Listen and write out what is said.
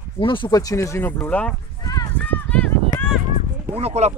Uno su quel cinesino blu là, uno con la